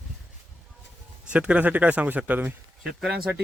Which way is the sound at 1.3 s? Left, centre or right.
Centre.